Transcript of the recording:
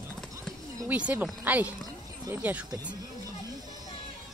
Oui, c'est bon. Allez, c'est bien, Choupette.